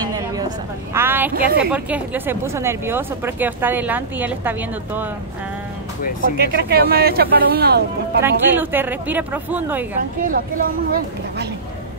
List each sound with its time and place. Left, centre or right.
0.0 s a sound: centre
1.3 s speech: right
1.6 s speech: centre
6.5 s speech: right
8.2 s speech: centre
10.2 s speech: right